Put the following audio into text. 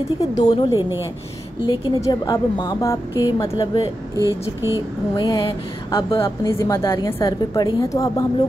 थी कि दोनों लेने हैं, लेकिन जब अब माँ बाप के मतलब एज की हुए हैं, अब अपनी ज़िम्मेदारियाँ सर पे पड़ी हैं, तो अब हम लोग।